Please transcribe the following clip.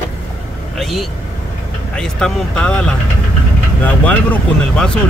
Ahí está montada la Walbro con el vaso.